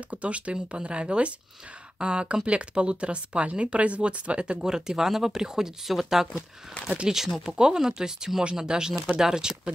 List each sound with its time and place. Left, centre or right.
0.1 s speech: right
4.6 s speech: centre